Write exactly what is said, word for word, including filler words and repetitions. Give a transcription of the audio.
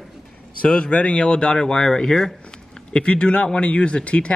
So those red and yellow dotted wire right here. If you do not want to use the T-tap,